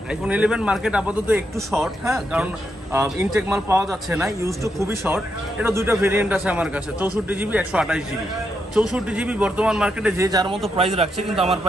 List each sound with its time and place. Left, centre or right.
0.1 s a man's voice: centre